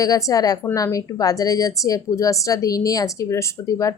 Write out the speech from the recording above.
গেছে। আর এখন আমি একটু বাজারে যাচ্ছি, পুজো আশ্রা দিইনি, আজকে বৃহস্পতিবার।